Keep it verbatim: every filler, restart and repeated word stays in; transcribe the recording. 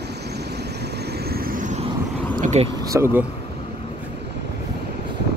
Okay, stop we go.